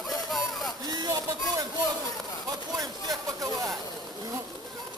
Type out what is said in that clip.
И ее пакуем тоже, пакуем всех паковать.